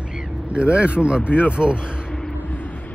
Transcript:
G'day from a beautiful